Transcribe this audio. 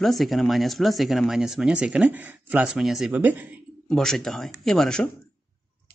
Plus, এখানে minus plus, এখানে minus minus, এখানে প্লাস মাইনাস, এইভাবে বসাইতে হয়। এবার আসো।